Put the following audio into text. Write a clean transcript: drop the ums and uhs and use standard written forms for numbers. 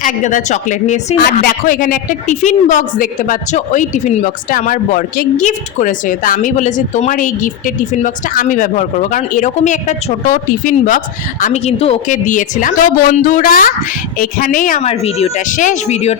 এক গাদা চকলেট নিয়ে এসেছি। আর দেখো এখানে একটা টিফিন বক্স দেখতে পাচ্ছ, ওই টিফিন বক্সটা আমার বরকে গিফট করেছে। তা আমি বলেছি তোমার এই গিফটের টিফিন বক্সটা আমি ব্যবহার করবো, কারণ এরকমই একটা ছোট টিফিন বক্স আমি কিন্তু ওকে দিয়েছিলাম। তো বন্ধুরা, এখানেই আমার ভিডিওটা শেষ। ভিডিও।